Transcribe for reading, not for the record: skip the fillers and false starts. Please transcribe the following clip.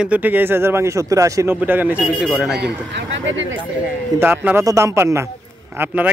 কিন্তু ঠিক এই সাইজের বাঙ্গি 70, 80, 90 টাকার নিচে বিক্রি করে না কিন্তু। কিন্তু আপনারা তো দাম পান না, আপনারা।